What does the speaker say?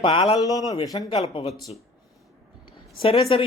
పాలల్లోనూ విషం కలపవచ్చు. సరే సరే.